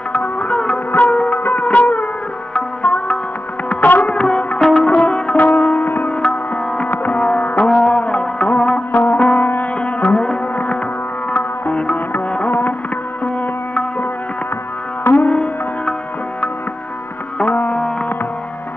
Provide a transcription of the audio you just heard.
(no speech)